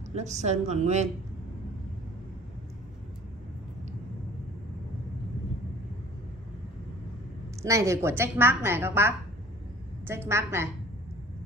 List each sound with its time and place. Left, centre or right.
0.1 s a woman's voice: right
7.6 s a woman's voice: centre